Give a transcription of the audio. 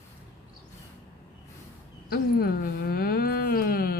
อืม